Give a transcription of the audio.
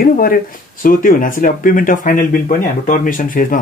दिनु पऱ्यो। सो त्यो हुनाले अब payment of final bill पनि हाम्रो टर्मिनेसन फेजमा।